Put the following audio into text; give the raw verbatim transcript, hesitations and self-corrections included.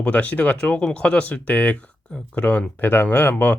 보다 시드가 조금 커졌을 때 그런 배당을 한번.